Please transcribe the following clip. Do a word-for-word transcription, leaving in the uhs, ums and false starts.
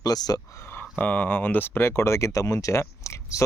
Plus ಒಂದು spray ಕೊಡೋದಕ್ಕಿಂತ ಮುಂಚೆ. So.